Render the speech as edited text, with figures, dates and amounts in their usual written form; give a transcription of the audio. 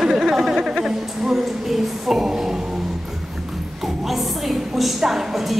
All that would be four. 22 אותיות.